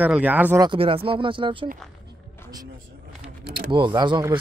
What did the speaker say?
Chiqarilgan. Arzonroq qilib berasizmi obunachilar uchun? Bo'ldi, arzon qilib.